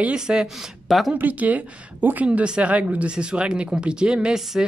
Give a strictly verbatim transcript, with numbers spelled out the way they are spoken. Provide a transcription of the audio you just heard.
Voyez, c'est pas compliqué, aucune de ces règles ou de ces sous-règles n'est compliquée, mais c'est